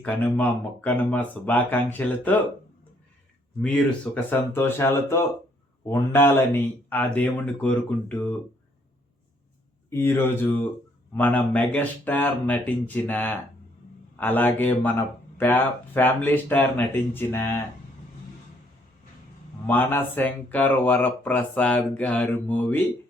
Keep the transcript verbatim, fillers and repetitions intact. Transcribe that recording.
కనుమ ముక్కనుమ శుభాకాంక్షలతో మీరు సుఖ సంతోషాలతో ఉండాలని ఆ దేవుణ్ణి కోరుకుంటూ, ఈరోజు మన మెగాస్టార్ నటించిన, అలాగే మన ఫ్యా ఫ్యామిలీ స్టార్ నటించిన మన శంకర్ వరప్రసాద్ గారు మూవీ.